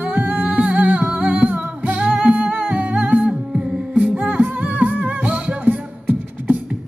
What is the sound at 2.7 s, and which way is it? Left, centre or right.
Humming, right.